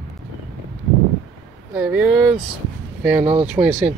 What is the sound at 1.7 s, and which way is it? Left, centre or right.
Speech, centre.